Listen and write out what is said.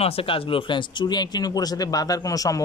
আছে কাজগুলো ফ্রেন্ডস, চুড়ি আংটি উপরের সাথে বাঁধার কোনো সম্ভব।